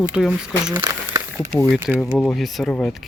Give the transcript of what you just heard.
Круто, я вам скажу. Купуєте вологі серветки.